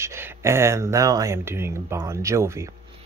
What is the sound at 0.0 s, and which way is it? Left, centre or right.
Speech, centre.